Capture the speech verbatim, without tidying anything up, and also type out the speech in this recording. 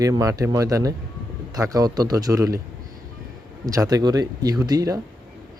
মাঠে ময়দানে থাকা অত্যন্ত জরুরি, যাতে করে ইহুদিরা।